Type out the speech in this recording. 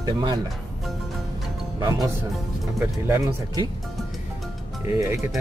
Guatemala. Vamos a perfilarnos aquí. Hay que tener